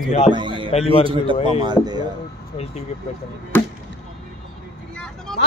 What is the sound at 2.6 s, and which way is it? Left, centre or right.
Speech, left.